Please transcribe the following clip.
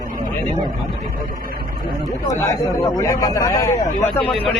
ಯಾಕಂದ್ರೆ ಇವತ್ತಿಲ್ಲಿ ನೋಡಿ.